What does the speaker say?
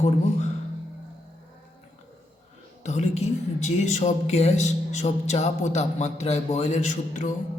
করব। তাহলে কি, যে সব গ্যাস সব চাপ ও তাপমাত্রায় বয়েলের সূত্র।